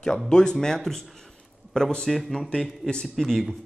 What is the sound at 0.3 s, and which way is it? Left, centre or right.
A man's voice, centre.